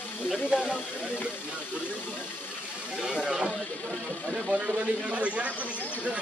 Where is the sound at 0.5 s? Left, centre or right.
Right.